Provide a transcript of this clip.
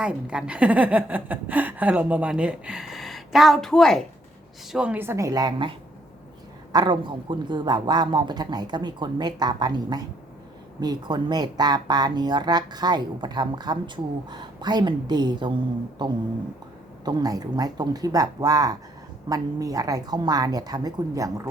เหมือนกัน อารมณ์ประมาณนี้ เก้าถ้วย ช่วงนี้เสน่ห์แรงไหม อารมณ์ของคุณคือแบบว่ามองไปทางไหนก็มีคนเมตตาปรานีไหม มีคนเมตตาปรานีรักใคร่อุปถัมภ์ค้ำชูไพ่มันดีตรงไหนรู้ไหมตรงที่แบบว่ามันมีอะไรเข้ามาเนี่ยทำให้คุณอย่าง